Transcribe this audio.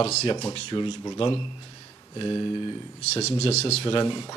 Çağrısı yapmak istiyoruz buradan. Sesimize ses veren